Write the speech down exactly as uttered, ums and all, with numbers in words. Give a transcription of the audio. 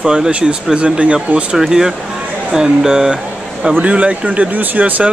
Florida. She is presenting a poster here, and uh, uh, would you like to introduce yourself?